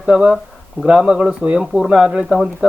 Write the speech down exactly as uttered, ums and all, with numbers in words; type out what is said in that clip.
ಗ್ರಾಮಗಳು ಸ್ವಯಂಪೂರ್ಣ ಆಡಳಿತ ಹೊಂದಿರ್ತಾವ.